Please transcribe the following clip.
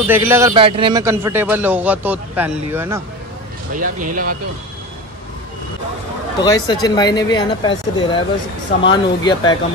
तो देख ले, अगर बैठने में कंफर्टेबल होगा तो पहन लियो, है ना। भैया आप यहीं लगाते हो? तो गाइस सचिन भाई ने भी है ना पैसे दे रहा है, बस सामान हो गया पैक।